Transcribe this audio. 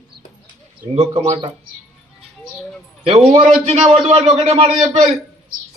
ఇంకొక మాట, ఎవరు వచ్చినా వడ్డు వాడు ఒకటే మాట చెప్పేది.